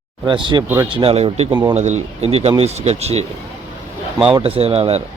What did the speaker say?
ரஷ்ய புரட்சி நாளையொட்டி கும்பகோணத்தில் இந்திய கம்யூனிஸ்ட் கட்சி மாவட்ட செயலாளர்.